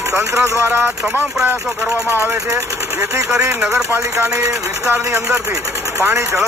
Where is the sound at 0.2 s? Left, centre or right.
Right.